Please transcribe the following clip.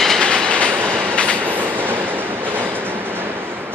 (no speech)